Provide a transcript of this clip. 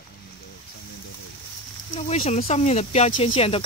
上面都会有。那为什么上面的标签现在都？